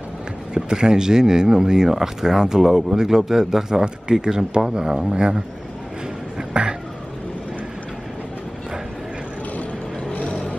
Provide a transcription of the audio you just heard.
Ik heb er geen zin in om hier nou achteraan te lopen, want ik loop de hele dag achter kikkers en padden aan. Maar ja.